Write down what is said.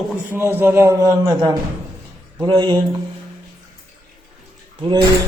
Dokusuna zarar vermeden burayı.